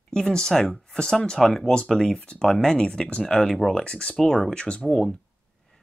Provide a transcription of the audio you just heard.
Even so, for some time it was believed by many that it was an early Rolex Explorer which was worn.